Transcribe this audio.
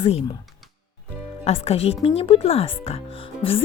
Зиму. А скажіть мені, будь ласка,